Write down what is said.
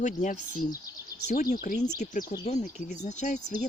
Дня всім! Сьогодні українські прикордонники відзначають своє